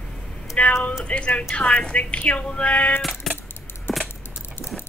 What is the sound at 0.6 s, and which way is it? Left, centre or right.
Music, left.